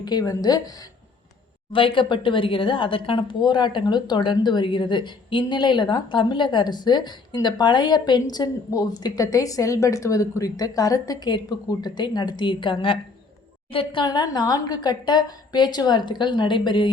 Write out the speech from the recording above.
வந்து வைக்கப்பட்டு வருகிறது. அதற்கான போராட்டங்களும் தொடர்ந்து வருகிறது. இந்நிலையில தான் தமிழக அரசு இந்த பழைய பென்ஷன் திட்டத்தை செயல்படுத்துவது குறித்த கருத்து கேட்பு கூட்டத்தை நடத்தியிருக்காங்க. இதற்கான 4 கட்ட பேச்சுவார்த்தைகள் நடைபெற.